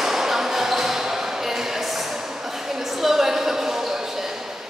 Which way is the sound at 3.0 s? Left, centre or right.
Centre.